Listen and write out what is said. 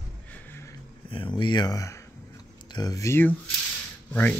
And we are the view right